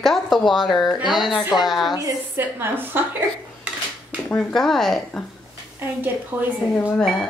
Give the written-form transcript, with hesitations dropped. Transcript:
Got the water in our glass. Now it's time for me to sip my water. We've got. And get poisoned. Wait a minute.